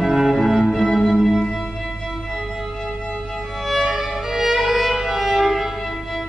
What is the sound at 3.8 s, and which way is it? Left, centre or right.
Violin, centre.